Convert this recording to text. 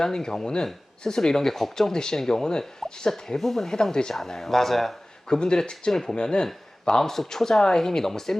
하는 경우는, 스스로 이런 게 걱정되시는 경우는 진짜 대부분 해당되지 않아요. 맞아요. 그분들의 특징을 보면은 마음속 초자의 힘이 너무 센.